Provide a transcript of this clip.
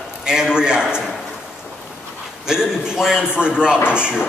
and reacting. They didn't plan for a drought this year.